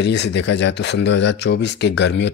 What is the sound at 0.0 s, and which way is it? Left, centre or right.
Speech, left.